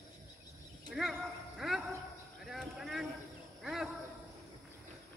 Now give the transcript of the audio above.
Gerak, hadap kanan, gerak.